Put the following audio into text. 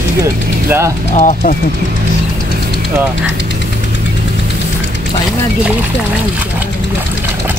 لا۔ بھائی، میں اگے ویکھ کے آیا۔